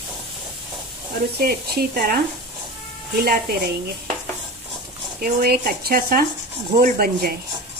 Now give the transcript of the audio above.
और उसे अच्छी तरह हिलाते रहेंगे कि वो एक अच्छा सा घोल बन जाए।